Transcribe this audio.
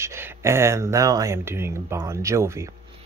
And now I am doing Bon Jovi.